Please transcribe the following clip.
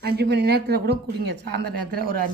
5 மணி நேரத்தில் கூட குடிங்க. சாயந்தர நேரத்தில் ஒரு 5.